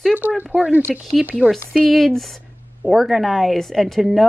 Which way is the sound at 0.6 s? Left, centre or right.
Right.